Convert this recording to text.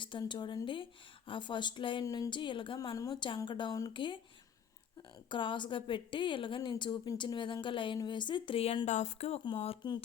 చూడండి. ఆ first line నుంచి ఇలాగ మనము చంక డౌన్కి క్రాస్గా పెట్టి ఇలాగ నేను చూపించిన విధంగా లైన్ వేసి 3.5కి ఒక మార్కింగ్.